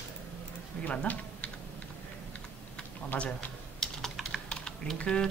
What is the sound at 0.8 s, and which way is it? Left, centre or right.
Speech, left.